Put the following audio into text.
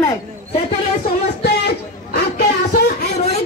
ସେଥିର୍ଲାଗି ସମସ୍ତେ ଆଗକେ ଆସ।